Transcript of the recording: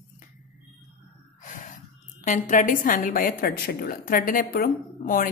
And thread is handled by a thread scheduler. ത്രെഡിനെ എപ്പോഴും.